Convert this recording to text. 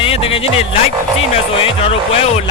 သူငယ်ချင်းတွေ live ကြည့်မယ်ဆိုရင်ကျွန်တော်တို့ပွဲကို